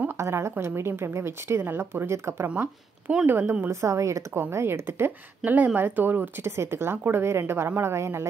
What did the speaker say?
அதனால் கொஞ்சம் மீடியம் ஃப்ளேம்லேயே வச்சுட்டு இது நல்லா பொரிஞ்சதுக்கப்புறமா பூண்டு வந்து முழுசாகவே எடுத்துக்கோங்க. எடுத்துகிட்டு நல்லா இது மாதிரி தோல் உரிச்சிட்டு சேர்த்துக்கலாம். கூடவே 2 வரமிளகாயை நல்லா